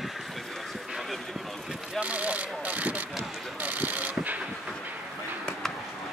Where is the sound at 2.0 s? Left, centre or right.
Right.